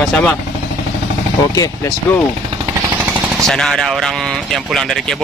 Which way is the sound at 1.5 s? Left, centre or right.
Left.